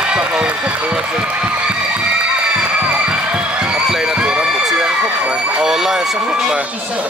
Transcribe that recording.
Ka ho khawp mai chu a play na tur a hmu chiang khawp mai, aw lai a hre khawp mai.